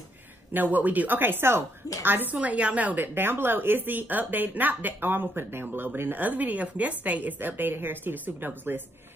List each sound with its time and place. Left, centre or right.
0.5 s speech: right
2.3 s speech: centre